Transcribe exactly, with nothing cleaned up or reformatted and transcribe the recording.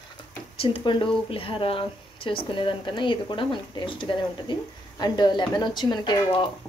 చింతపండు పులిహోర చేసుకునేదానికన్నా ఇది కూడా మనకి టేస్ట్గానే ఉంటుంది. అండ్ లెమన్ వచ్చి మనకి.